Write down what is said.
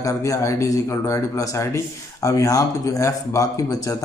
कर दिया, ID is equal to ID plus ID। अब यहाँ पे जो एफ बाकी बचा था।